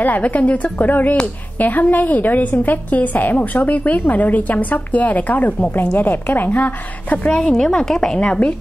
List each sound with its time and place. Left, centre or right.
0.0 s a woman's voice: left
7.2 s a woman's voice: centre